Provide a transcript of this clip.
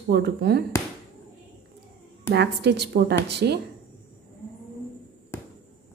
போட்டுப்போம். Back stitch போட்டாச்சு.